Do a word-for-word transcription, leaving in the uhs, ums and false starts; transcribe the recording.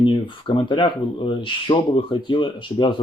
В коментарях, е, що би ви хотіли, щоб я зробив.